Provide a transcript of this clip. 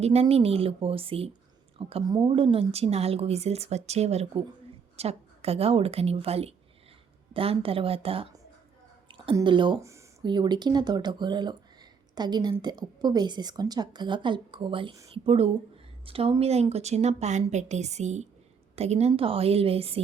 తగినన్ని నీళ్ళు పోసి ఒక 3 నుంచి 4 విజిల్స్ వచ్చే వరకు చక్కగా ఉడకనివ్వాలి. దాని తర్వాత అందులో ఈ ఉడికిన తోటకూరలో తగినంత ఉప్పు వేసేసుకొని చక్కగా కలుపుకోవాలి. ఇప్పుడు స్టవ్ మీద ఇంకో చిన్న ప్యాన్ పెట్టేసి తగినంత ఆయిల్ వేసి.